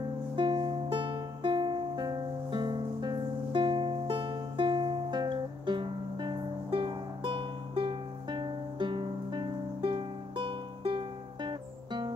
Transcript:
(no speech)